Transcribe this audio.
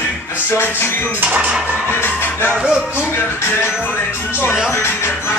I saw she Now look, cool. Come on now.